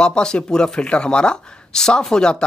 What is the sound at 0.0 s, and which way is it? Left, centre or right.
Speech, centre.